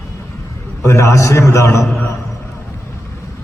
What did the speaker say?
അതിന്റെ ആശയം ഇതാണ്.